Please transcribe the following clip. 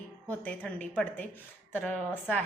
होते, थंडी पडते. तर असं आहे.